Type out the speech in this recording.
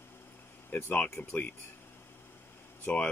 It's not complete. So I